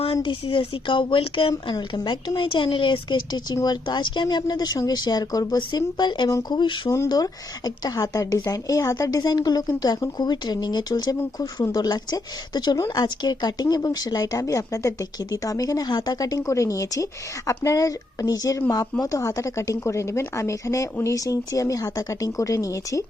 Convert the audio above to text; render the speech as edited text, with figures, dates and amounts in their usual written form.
This is Asika, welcome and welcome back to my channel SK Stitching World. তো আজকে আমি আপনাদের সঙ্গে শেয়ার করব সিম্পল এবং খুবই সুন্দর একটা হাতার ডিজাইন। এই হাতার ডিজাইনগুলো কিন্তু এখন খুবই ট্রেন্ডিংয়ে চলছে এবং খুব সুন্দর লাগছে। তো চলুন আজকের কাটিং এবং সেলাইটা আমি আপনাদের দেখিয়ে দিই। তো আমি এখানে হাতা কাটিং করে নিয়েছি, আপনারা নিজের মাপ মতো হাতাটা কাটিং করে নেবেন। আমি এখানে 19 ইঞ্চি আমি হাতা কাটিং করে নিয়েছি।